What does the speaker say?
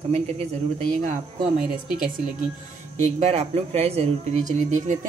Comment करके ज़रूर बताइएगा आपको हमारी रेसिपी कैसी लगी। एक बार आप लोग ट्राई ज़रूर करिए। चलिए देख लेते हैं।